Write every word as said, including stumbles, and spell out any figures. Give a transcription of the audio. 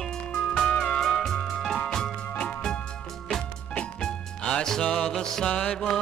I saw the sidewalk.